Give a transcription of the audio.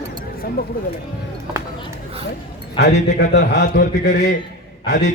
आदित्य खताळ हात वरती करे. आदित्य.